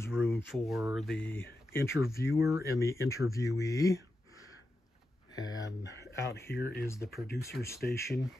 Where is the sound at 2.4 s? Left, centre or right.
Centre.